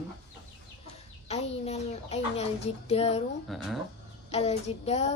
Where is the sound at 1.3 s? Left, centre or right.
Centre.